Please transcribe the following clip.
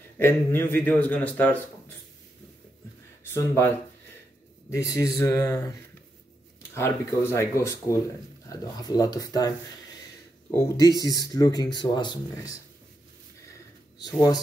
And new video is gonna start soon, but this is hard because I go school and I don't have a lot of time. Oh, this is looking so awesome, guys. So awesome.